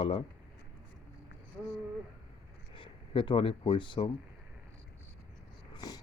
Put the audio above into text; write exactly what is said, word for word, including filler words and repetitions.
এটা অনেক পরিশ্রম।